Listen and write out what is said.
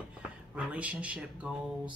Relationship goals.